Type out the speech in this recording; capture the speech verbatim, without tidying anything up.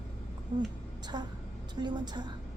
곰이 자, 졸리면 자.